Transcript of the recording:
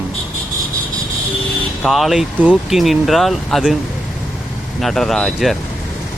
காலை தூக்கி நின்றால் அது நடராஜர்.